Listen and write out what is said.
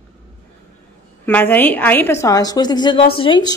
Mas aí, pessoal, as coisas têm que ser do nosso jeitinho.